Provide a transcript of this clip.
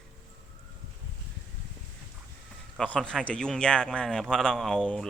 ก็ค่อนข้างจะยุ่งยากมากนะเพราะต้องเอา